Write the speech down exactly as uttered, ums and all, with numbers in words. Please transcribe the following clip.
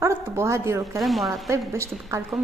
رطبوها، ديروا كريم مرطب باش تبقى لكم.